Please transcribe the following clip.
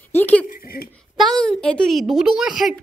이렇게 다른 애들이 노동을 할.